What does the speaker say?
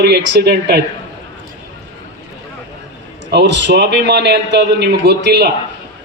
Accident ಆಯ್ತು. ಅವ್ರ ಸ್ವಾಭಿಮಾನಿ ಅಂತ ಅದು ನಿಮ್ಗೆ ಗೊತ್ತಿಲ್ಲ.